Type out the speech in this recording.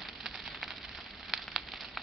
(no speech)